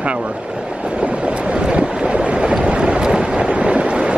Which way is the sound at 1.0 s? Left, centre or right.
Right.